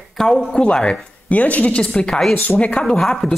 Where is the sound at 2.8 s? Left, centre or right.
Centre.